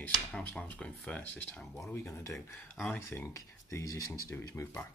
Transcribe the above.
So House Lime's going first this time. What are we going to do? I think the easiest thing to do is move back.